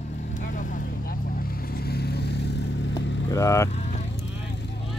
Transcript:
I don't know if I made it that far. Good eye.